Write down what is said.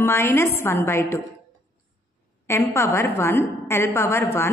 Minus 1 by 2. M power 1, L power 1.